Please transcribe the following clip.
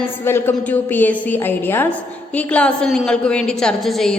Welcome to PSC Ideas. ഈ ക്ലാസ്സിൽ നിങ്ങൾക്ക് വേണ്ടി ചർച്ച ചെയ്യുന്നത്